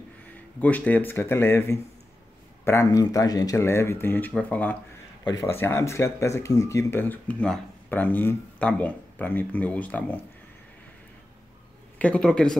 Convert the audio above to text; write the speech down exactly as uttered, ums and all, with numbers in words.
Gostei, a bicicleta é leve. Pra mim, tá, gente? É leve. Tem gente que vai falar, pode falar assim, ah, a bicicleta pesa quinze quilos, pesa... Não, pra mim tá bom. Pra mim, pro meu uso tá bom. O que é que eu troquei dessa